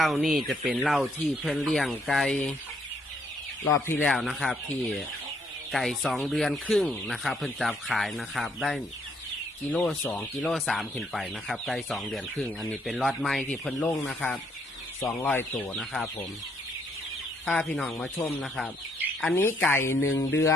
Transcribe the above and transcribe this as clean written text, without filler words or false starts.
ล้านี่จะเป็นเล้าที่เพิ่นเลี้ยงไก่ รอบที่แล้วนะครับ ที่ ไก่2 เดือนครึ่งนะครับ เพิ่นจับขายนะครับ ได้ กิโล2กิโล3ขึ้นไปนะครับ ไก่2 เดือนครึ่ง อันนี้เป็นล็อตใหม่ที่เพิ่นลงนะครับ200ตัวนะครับผม พาพี่น้องมาชมนะครับ อันนี้ไก่1 เดือน